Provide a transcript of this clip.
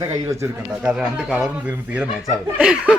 കയ്യിൽ വെച്ചെടുക്കണ്ട, കാരണം രണ്ട് കളറും തീരെ മാച്ചാവില്ല.